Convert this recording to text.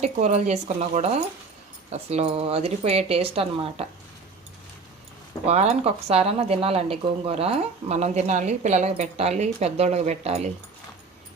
కూరలు చేసుకున్నా కూడా అసలు అదిరిపోయే టేస్ట్ అన్నమాట. వారానికి ఒకసారన్నా తినాలండి గోంగూర. మనం తినాలి, పిల్లలకి పెట్టాలి, పెద్దోళ్ళకి పెట్టాలి.